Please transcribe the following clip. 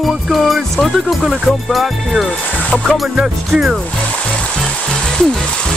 What, guys? I think I'm gonna come back here. I'm coming next year.